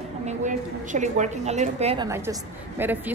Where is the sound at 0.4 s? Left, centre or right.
Right.